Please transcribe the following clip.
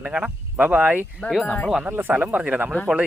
കാണാം. Bye bye. അയ്യോ, നമ്മൾ വന്നുള്ള സ്ഥലം പറഞ്ഞില്ല. നമ്മളിപ്പോൾ.